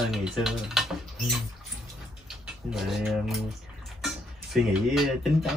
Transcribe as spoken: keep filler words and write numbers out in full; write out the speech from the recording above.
Ngày xưa. Nhưng mà um, suy nghĩ chín chắn.